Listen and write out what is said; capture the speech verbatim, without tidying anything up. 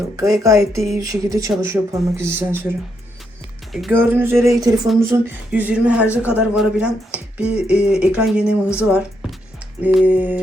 Gayet, gayet de iyi bir şekilde çalışıyor parmak izi sensörü. Gördüğünüz üzere telefonumuzun yüz yirmi hertz'e kadar varabilen bir e, ekran yenileme hızı var. E,